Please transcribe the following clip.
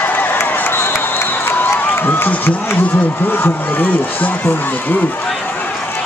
And she tries it for a third time, but they will stop her in the group.